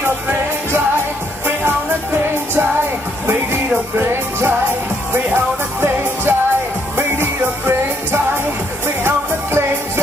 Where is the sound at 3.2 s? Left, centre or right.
Right.